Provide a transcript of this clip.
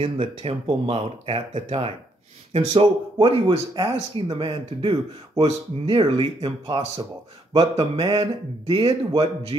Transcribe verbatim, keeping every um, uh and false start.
In the Temple Mount at the time. And so what he was asking the man to do was nearly impossible. But the man did what Jesus